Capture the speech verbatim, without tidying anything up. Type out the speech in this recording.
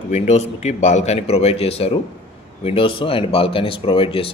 విండోస్కి balcony provide చేశారు. Windows and balconies provide చేశారు.